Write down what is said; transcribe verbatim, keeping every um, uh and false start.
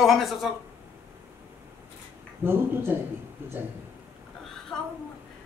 हमें ससुर। बहू तू चाय पी, तू चाय पी। हाँ।